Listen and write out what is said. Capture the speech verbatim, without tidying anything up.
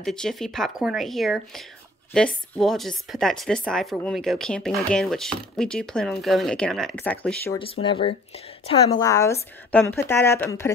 The Jiffy popcorn right here. This, we'll just put that to the side for when we go camping again, which we do plan on going again. I'm not exactly sure, just whenever time allows. But I'm gonna put that up. I'm gonna put a